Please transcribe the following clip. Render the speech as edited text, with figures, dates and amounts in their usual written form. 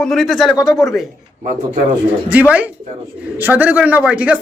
বন্ধু নিতে চাইলে কত পড়বে? মাত্র 1300 টাকা। জি ভাই, 1300। শয়তানি করেন না ভাই, ঠিক আছে।